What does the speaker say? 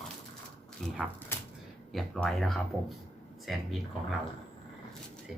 นี่ครับ เรียบร้อยแล้วครับผมแซนด์วิชของเรา เสร็จ